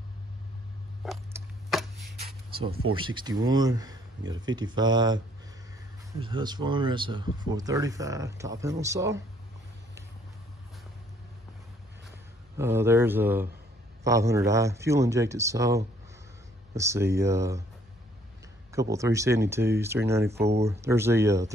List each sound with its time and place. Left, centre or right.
1.0 s a sound: centre
2.1 s a sound: centre
2.9 s speech: centre
6.2 s speech: centre
12.5 s speech: centre
18.7 s speech: centre
20.3 s speech: right
20.6 s speech: centre